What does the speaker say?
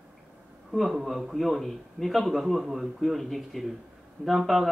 ふわふわ浮くように、メカブがふわふわ浮くようにできてるダンパーが。